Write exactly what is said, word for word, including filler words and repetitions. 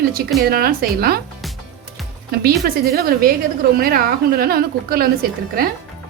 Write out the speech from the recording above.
இல்லை சிக்கன் எதுனாலும் செய்யலாம். நான் பீஃபில் செஞ்சுருக்கேன், கொஞ்சம் வேகிறதுக்கு ரொம்ப நேரம் ஆகுன்றனால நான் வந்து குக்கரில் வந்து சேர்த்துருக்கிறேன்.